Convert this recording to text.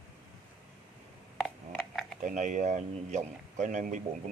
Đó. Cái này giống cái này 14.